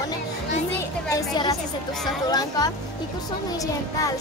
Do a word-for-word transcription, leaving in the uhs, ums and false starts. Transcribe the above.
Niin me ei siellä ratsastettu satulan kaa. Kun se siihen päälle.